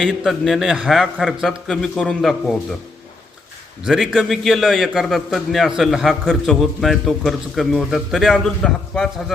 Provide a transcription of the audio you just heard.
तज्ज्ञाने ह्या खर्चात कमी करून दाखवावं. जरी कमी केलं, एखादा तज्ज्ञ असेल, हा खर्च होत नाही, तो खर्च कमी होतात, तरी अजून 10-5 हजार.